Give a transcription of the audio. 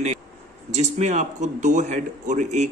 जिसमें आपको दो हेड और एक।